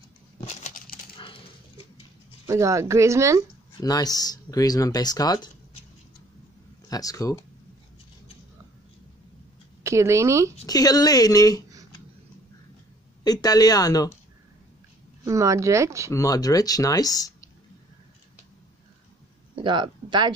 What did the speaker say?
We got Griezmann. Nice Griezmann base card. That's cool. Chiellini. Chiellini. Italiano. Modric. Modric, nice. We got Badge.